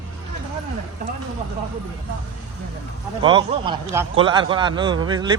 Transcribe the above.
อ๋อ คนละอัน คนละอัน เออ มันมีลิฟต์